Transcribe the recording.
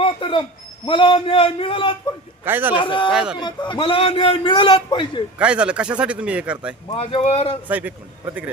मातरम. मला न्याय मिळालाच पाहिजे. काय झालं साहेब? काय झालं? मला न्याय मिळालाच पाहिजे. काय झालं? कशासाठी तुम्ही हे करताय? माझ्यावर साहेब, एक मिनिट, प्रतिक्रिया.